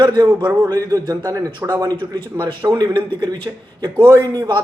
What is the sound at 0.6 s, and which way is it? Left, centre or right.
Speech, right.